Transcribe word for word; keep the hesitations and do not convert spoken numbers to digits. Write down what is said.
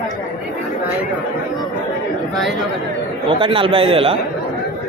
ఒకటి నలభై ఐదు వేల.